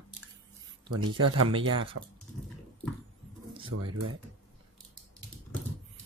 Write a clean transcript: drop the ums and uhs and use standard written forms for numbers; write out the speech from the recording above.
ตัวนี้ก็ทำไม่ยากครับ สวยด้วย